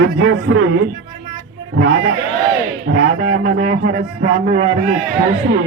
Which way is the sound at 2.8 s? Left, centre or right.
Right.